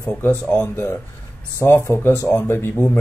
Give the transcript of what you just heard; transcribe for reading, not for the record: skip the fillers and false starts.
Focus on the soft focus on baby boomer.